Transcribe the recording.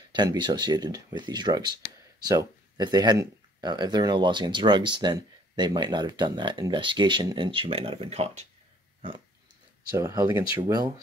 tend to be associated with these drugs. So if they hadn't, if there were no laws against drugs, then they might not have done that investigation and she might not have been caught. So held against her will.